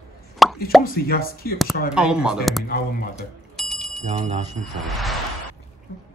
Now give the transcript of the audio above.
Heç olmasa yaz ki, uşaqlar məni Alınmadı. gözləməyin, alınmadı. Yalan danışmışam.